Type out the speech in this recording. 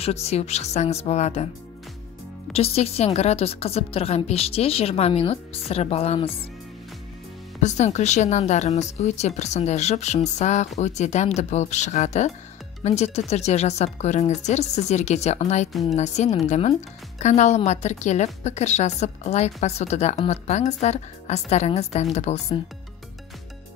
Сеуіп шықсаңыз болады. 180 градус қызып тұрған пеште 20 минут пісіріп аламыз. Біздің күлше нандарымыз өте бір сондай жұп-жұмсақ, өте дәмді болып шығады. Міндетті түрде жасап көріңіздер, сіздерге де ұнайтынына сенімдімін. Каналыма тіркеліп, пікір жазып, лайк басуды да ұмытпаңыздар. Астарыңыз дәмді болсын.